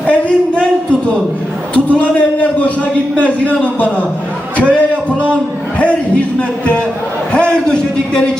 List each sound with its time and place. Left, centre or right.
0.0 s a sound: centre
1.7 s a man's voice: centre
7.3 s a man's voice: centre